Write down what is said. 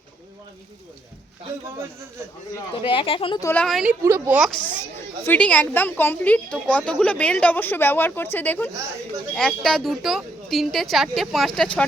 তো র্যাক এখনও তোলা হয়নি, পুরো বক্স ফিটিং একদম কমপ্লিট। তো কতগুলো বেল্ট অবশ্য ব্যবহার করছে দেখুন, একটা, দুটো, তিনটে, চারটে, পাঁচটা, ছটা।